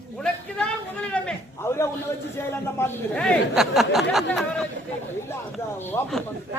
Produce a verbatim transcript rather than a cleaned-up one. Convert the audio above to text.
உனக்கு தான் முதலிடமே. அவரே உன்னை வச்சு செய்யலாம் தான் பாத்துக்கிறேன். ஏய், ஏன்டா அவரை வச்சு செய்ய? இல்ல, அந்த ஓப்பன்.